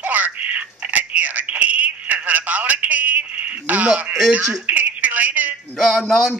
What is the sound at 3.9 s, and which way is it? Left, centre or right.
Speech, right.